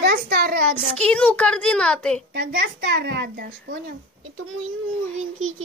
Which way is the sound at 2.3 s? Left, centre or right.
Right.